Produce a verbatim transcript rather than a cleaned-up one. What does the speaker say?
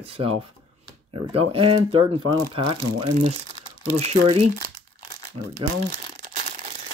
Itself. There we go. And third and final pack, and we'll end this little shorty. There we go.